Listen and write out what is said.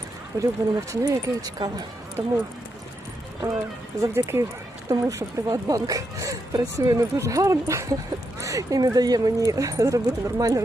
Улюблене навчання, яке я чекала. Тому завдяки тому, що Приватбанк працює не дуже гарно і не дає мені зробити нормальне.